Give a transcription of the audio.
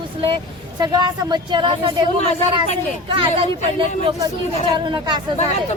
घुसले, सगळं असं मच्छर, असं डेंग्यू मच्छर, असं इतकं आजारी पडले लोक की विचारू नका, असं झालं.